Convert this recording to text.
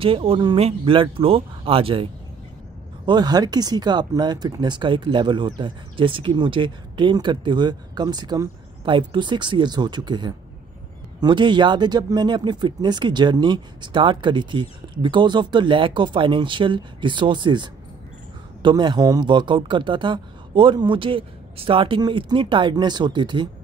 और उनमें blood flow आ जाए। और हर किसी का अपना फिटनेस का एक लेवल होता है, जैसे कि मुझे ट्रेन करते हुए कम से कम 5 to 6 years हो चुके हैं। मुझे याद है जब मैंने अपनी फ़िटनेस की जर्नी स्टार्ट करी थी, because of the lack of financial resources, तो मैं होम वर्कआउट करता था और मुझे स्टार्टिंग में इतनी टायर्डनेस होती थी।